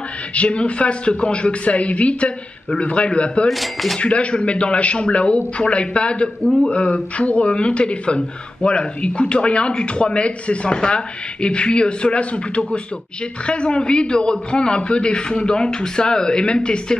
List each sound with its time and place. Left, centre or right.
0.3 s a man's voice: left
3.4 s speech: centre
4.0 s a man's voice: left